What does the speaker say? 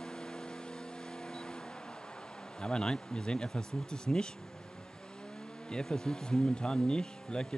Aber nein, wir sehen, er versucht es nicht. Er versucht es momentan nicht. Vielleicht